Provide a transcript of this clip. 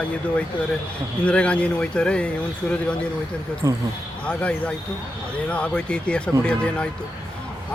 ಇದು ಹೋಯ್ತಾರೆ, ಇಂದಿರಾ ಗಾಂಧಿನೂ ಹೋಯ್ತಾರೆ, ಇವನು ಫಿರೋಜ್ ಗಾಂಧಿನೂ ಹೋಯ್ತಾರೆ ಜೊತೆ. ಆಗ ಇದಾಯಿತು, ಅದೇನೋ ಆಗೋಯ್ತು ಇತಿಹಾಸ ಬಿಡಿ, ಅದೇನಾಯಿತು.